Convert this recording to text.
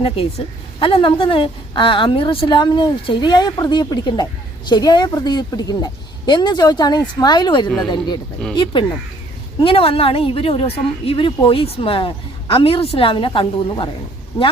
Case അല്ല, നമുക്ക് അമീർ ഇസ്ലാമിന് ശരിയായ പ്രതിയെ പിടിക്കണ്ടേ, ശരിയായ പ്രതിയെ പിടിക്കണ്ടേ എന്ന് ചോദിച്ചാണ് ഇസ്മായിൽ വരുന്നത് എന്റെ അടുത്ത്. ഈ പെണ്ണും ഇങ്ങനെ വന്നാണ് ഇവർ ഒരു ദിവസം ഇവർ പോയി അമീർ ഇസ്ലാമിനെ കണ്ടു എന്ന് പറയുന്നു.